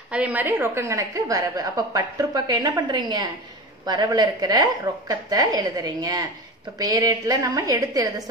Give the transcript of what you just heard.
அதே மாதிரி ரொக்கம் கணக்கு வரவு. அப்ப பற்று பக்கம் என்ன பண்றீங்க? வரவுல இருக்கிற ரொக்கத்தை எழுதுறீங்க. இப்ப பேரேட்ல நம்ம எடுத்து எழுத.